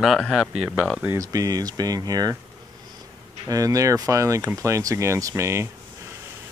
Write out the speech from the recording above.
Not happy about these bees being here, and they are filing complaints against me.